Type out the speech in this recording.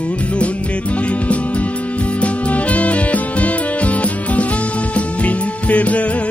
නෙතින් මින් පෙර.